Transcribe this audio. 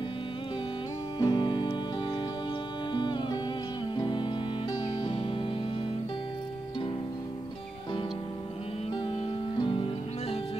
(no speech)